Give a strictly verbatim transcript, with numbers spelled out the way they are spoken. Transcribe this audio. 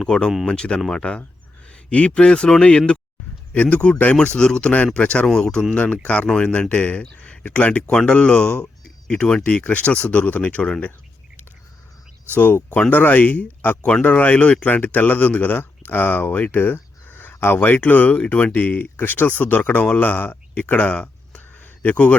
అనుకోవడం మంచిదన్నమాట. ఈ ప్లేస్లోనే ఎందుకు ఎందుకు డైమండ్స్ దొరుకుతున్నాయని ప్రచారం ఒకటి ఉందానికి కారణం ఏంటంటే, ఇట్లాంటి కొండల్లో ఇటువంటి క్రిస్టల్స్ దొరుకుతున్నాయి చూడండి. సో కొండరాయి, ఆ కొండరాయిలో ఇట్లాంటి తెల్లది ఉంది కదా, ఆ వైట్, ఆ వైట్లో ఇటువంటి క్రిస్టల్స్ దొరకడం వల్ల ఇక్కడ ఎక్కువగా.